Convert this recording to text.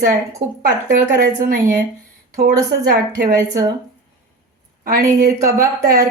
आहे. खूप पातळ करायचं नाही आहे, थोडंसं जाड ठेवायचं. आणि हे कबाब तयार.